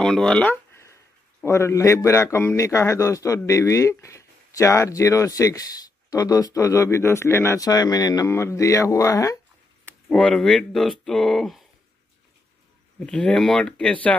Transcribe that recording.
Sound वाला, और Libra company का है दोस्तों DV406। तो दोस्तों जो भी दोस्त लेना चाहे मैंने नंबर दिया हुआ है। और वेट दोस्तों रिमोट के साथ।